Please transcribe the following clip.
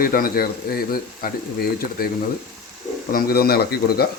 ഇട്ടാണ് ചേർത്ത് ഇത് വേവിച്ചെടുത്തേക്കുന്നത്. അപ്പോൾ നമുക്കിതൊന്ന് ഇളക്കി കൊടുക്കാം.